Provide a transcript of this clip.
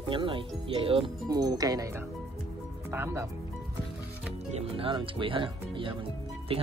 Nhánh này về ôm, mua cây này nè, 8 đồng. Giờ mình đã làm chuẩn bị hết rồi, bây giờ mình tiến.